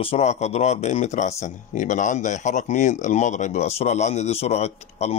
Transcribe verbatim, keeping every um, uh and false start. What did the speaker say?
بسرعة قدرها أربعين متر على الثانية. يبقى أنا عندي هيحرك مين؟ المضرب. يبقى السرعة اللي عندي دي سرعة المضرب.